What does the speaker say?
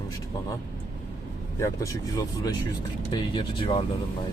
Ona. Yaklaşık 135-140 beygir civarlarındaydı.